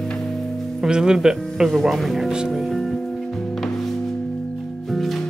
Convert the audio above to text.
It was a little bit overwhelming, actually.